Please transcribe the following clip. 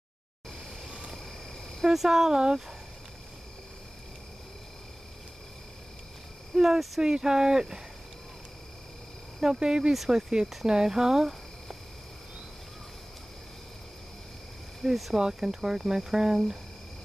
There's Olive. Hello, sweetheart. No babies with you tonight, huh? He's walking toward my friend.